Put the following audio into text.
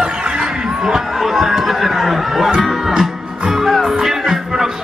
Please, one more time, General. One more time. Gilbert Production.